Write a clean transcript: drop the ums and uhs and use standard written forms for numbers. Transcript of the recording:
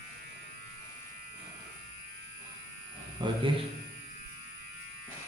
Okay.